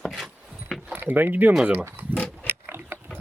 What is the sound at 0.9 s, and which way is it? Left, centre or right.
Speech, right.